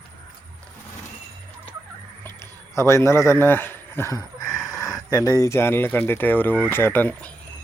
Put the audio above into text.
അപ്പോൾ ഇന്നലെ തന്നെ എന്റെ ഈ ചാനൽ കണ്ടിട്ട് ഒരു ചേട്ടൻ